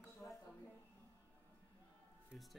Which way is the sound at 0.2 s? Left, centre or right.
Left.